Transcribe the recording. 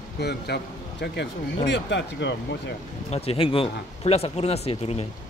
그 저렇게 물이 없다 지금 뭐지? 맞지? 행그 플락싹 뿌려놨어요 두름에.